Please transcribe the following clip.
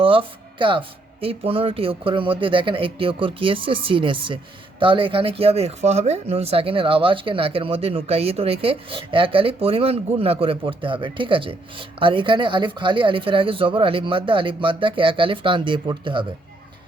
কফ, calf, এই 15টি অক্ষরের মধ্যে দেখেন একটি অক্ষর কি এসছে? সিন এসছে। তাহলে এখানে কি হবে? ইখফা হবে। নুন সাকিনের আওয়াজকে নাকের মধ্যে নুকায়িত রেখে এক আলিফ পরিমাণ গুণ না করে পড়তে হবে, ঠিক আছে। আর এখানে আলিফ খালি, আলিফের আগে জবর, আলিফ মাদ্দা, আলিফ মাদ্দাকে এক আলিফ টান দিয়ে পড়তে হবে।